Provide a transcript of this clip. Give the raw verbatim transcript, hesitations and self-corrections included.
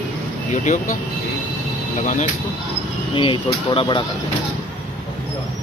YouTube का लगाना इसको नहीं, थोड़ा थोड़ा बड़ा कर देना इसको।